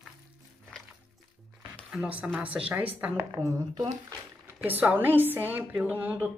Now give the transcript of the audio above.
A nossa massa já está no ponto. Pessoal, nem sempre o mundo